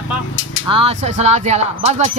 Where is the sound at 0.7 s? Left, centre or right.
Centre.